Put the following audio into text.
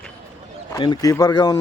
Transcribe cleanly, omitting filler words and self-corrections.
నేను కీపర్గా.